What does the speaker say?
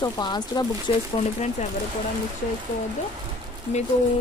So ఫాస్ట్గా book చేసుకోండి friends, ఎవరు కూడా మిస్ చేసుకోవద్దు. మీకు.